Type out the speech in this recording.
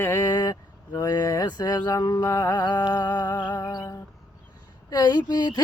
রয়েছে জান্নাত। এই পৃথিবী।